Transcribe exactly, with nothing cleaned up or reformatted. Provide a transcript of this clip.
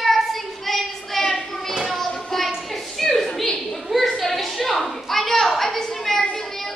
Erickson claimed this land for me and all the Vikings. Excuse me, but we're starting a show here. I know. I visit America.